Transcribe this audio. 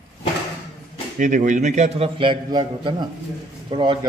ये देखो इसमें क्या थोड़ा फ्लैग ब्लैक होता है ना, थोड़ा और।